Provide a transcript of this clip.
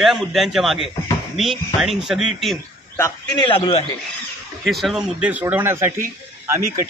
सगळ्या मुद्द्यांच्या मागे मी आणि ही सगळी टीम ताकदीने लागलो आहे. हे सर्व मुद्दे सोडवण्यासाठी आम्ही कठीण.